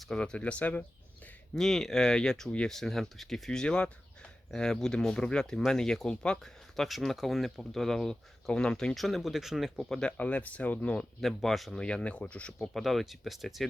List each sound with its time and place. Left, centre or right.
0.2 s speech: centre
1.5 s speech: centre
9.0 s speech: centre
9.9 s speech: centre
10.2 s speech: left
11.2 s speech: centre
11.8 s speech: centre
12.6 s speech: centre